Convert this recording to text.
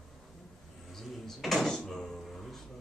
Easy, easy. Slowly, slowly.